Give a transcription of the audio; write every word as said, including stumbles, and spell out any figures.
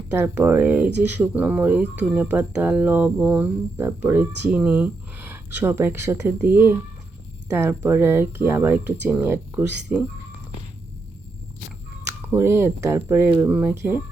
তারপরে এই যে শুকনো মরিচ, ধনে পাতা, লবণ, তারপরে চিনি সব একসাথে দিয়ে তারপরে আর কি আবার একটু চিনি অ্যাড করছি, করে তারপরে মেখে।